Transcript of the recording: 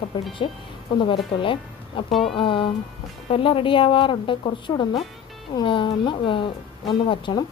പിടിച്ച് ഒന്ന് വരത്തുള്ളേ. അപ്പോൾ എല്ലാം റെഡിയാവാറുണ്ട്. കുറച്ചുകൂടെ ഒന്ന് വറ്റണം.